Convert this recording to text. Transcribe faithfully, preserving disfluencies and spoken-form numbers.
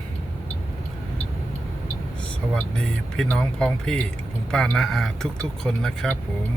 สวัสดีพี่น้องพ้องพี่ลุงป้าน้าอาทุกๆคนนะครับผม